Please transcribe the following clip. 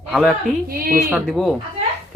ভালো একটি পুরস্কার দিব।